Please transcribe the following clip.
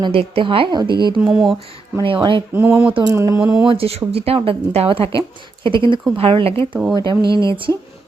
দেখতে হয়। ওদিকে মোমো মানে অনেক মোমোর মতন, মানে মোমোর যে সবজিটা ওটা দেওয়া থাকে, খেতে কিন্তু খুব ভালো লাগে। তো এটা আমি নিয়ে নিয়েছি।